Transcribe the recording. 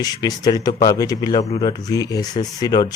বিস্তারিত পাবে www.vssc.